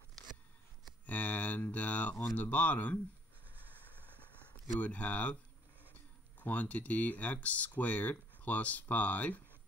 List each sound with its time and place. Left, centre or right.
1.0 s mantra: centre
2.3 s speech: centre
4.4 s speech: centre
6.4 s speech: left